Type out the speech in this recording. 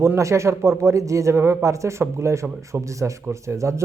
বন্যা শেষ হওয়ার পরপরই যে যেভাবে পারছে সবগুলাই সবজি চাষ করছে, যার।